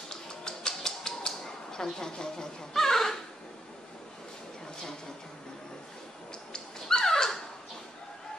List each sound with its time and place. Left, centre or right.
0.1 s a sound: centre
2.0 s speech: centre
6.5 s dog: centre